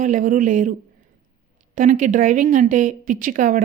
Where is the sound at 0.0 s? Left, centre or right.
Right.